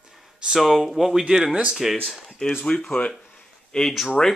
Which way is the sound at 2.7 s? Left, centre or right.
Left.